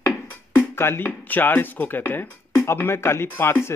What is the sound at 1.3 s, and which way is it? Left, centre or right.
Speech, left.